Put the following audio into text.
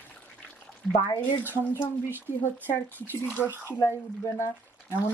বাইরে ঝমঝম বৃষ্টি হচ্ছে আর খিচুড়ি গোশ চুলায় উঠবে না এমন।